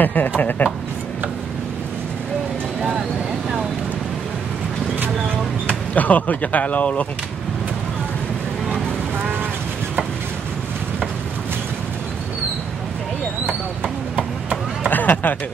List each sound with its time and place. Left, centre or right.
0.0 s speech: left
5.7 s speech: left
14.9 s a sound: left